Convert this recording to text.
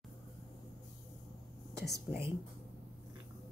Just playing.